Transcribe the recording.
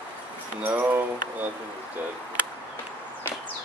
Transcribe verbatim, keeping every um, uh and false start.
No, I think he's dead.